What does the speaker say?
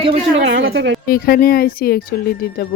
এখানে আইছি অ্যাকচুয়ালি দিদা।